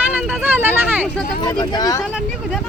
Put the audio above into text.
आनंद झालेला आहे.